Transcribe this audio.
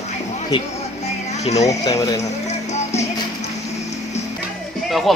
พริก ขี้หนูใส่ไปเลยนะครับ เพื่อความ